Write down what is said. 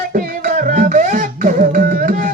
வரவே கூவுது.